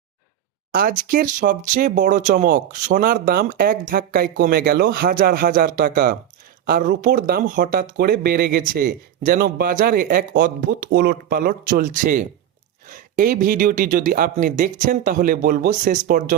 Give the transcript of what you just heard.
আজকের সবচেয়ে বড় চমক, সোনার দাম এক ধাক্কায় কমে গেল হাজার হাজার টাকা, আর রূপোর দাম হঠাৎ করে বেড়ে গেছে, যেন বাজারে এক অদ্ভুত ওলটপালট চলছে। এই ভিডিওটি যদি আপনি দেখছেন তাহলে বলবো শেষ পর্যন্ত।